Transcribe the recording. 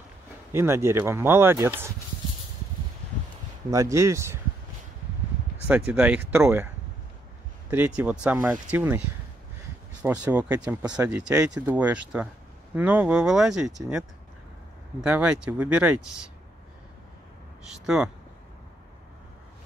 И на дерево. Молодец. Надеюсь. Кстати, да, их трое. Третий вот самый активный. Пришлось его к этим посадить. А эти двое что? Ну, вы вылазите, нет? Давайте, выбирайтесь. Что?